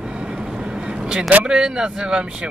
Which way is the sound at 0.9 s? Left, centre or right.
Centre.